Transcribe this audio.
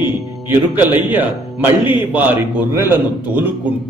ఎరుకలయ్య మళ్లీ వారి గొర్రెలను తోలుకుంటూ.